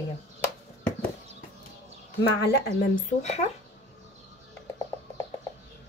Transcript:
معلقه ممسوحة.